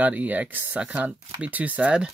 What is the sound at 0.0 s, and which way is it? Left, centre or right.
Speech, right.